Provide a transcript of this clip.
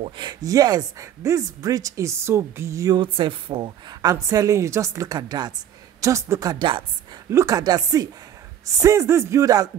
Yes, this bridge is so beautiful. I'm telling you, just look at that. Just look at that. Look at that. See, since this builder